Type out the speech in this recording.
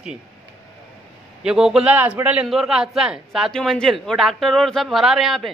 की। ये गोकुलधाम हॉस्पिटल इंदौर का हादसा है, 7वीं मंजिल, और डॉक्टर और सब फरार है यहाँ पे।